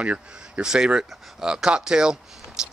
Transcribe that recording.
Your favorite cocktail.